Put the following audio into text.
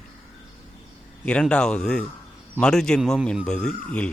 இரண்டாவது, மறுஜென்மம் என்பது இல்லை.